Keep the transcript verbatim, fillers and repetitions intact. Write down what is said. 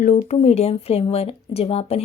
Low to medium फ्लेमवर जेव्हा आपण.